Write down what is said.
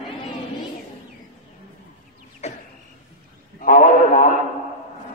ภาวะสนาม